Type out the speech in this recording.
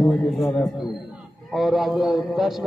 और आज।